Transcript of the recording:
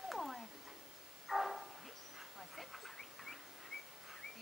Boy. Want to sit?